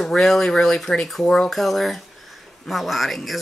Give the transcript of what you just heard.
Really, really pretty coral color. My lighting is